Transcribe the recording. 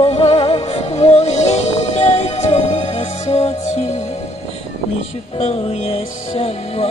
我应该从何说起？你是否也像我？